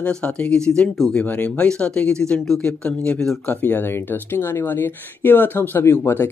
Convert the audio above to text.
साथ है कि सीजन 2 के बारे में। भाई साथ है कि सीजन 2 के अपकमिंग एपिसोड काफ़ी ज़्यादा इंटरेस्टिंग आने वाली है, ये बात हम सभी को पता है।